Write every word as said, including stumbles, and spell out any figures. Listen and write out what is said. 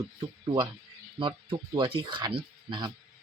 ทุกตัวน็อตทุกตัวที่ขันนะครับ